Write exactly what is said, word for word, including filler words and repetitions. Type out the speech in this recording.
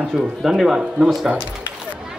धन्यवाद, नमस्कार।